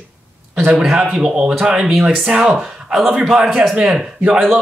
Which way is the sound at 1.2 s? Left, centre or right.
Centre.